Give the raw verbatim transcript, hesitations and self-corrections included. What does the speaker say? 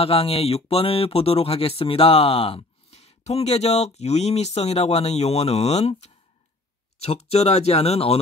강의 육 번을 보도록 하겠습니다. 통계적 유의미성이라고 하는 용어는 적절하지 않은 언어